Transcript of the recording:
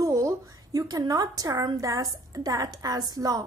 Rule, you cannot term that as law.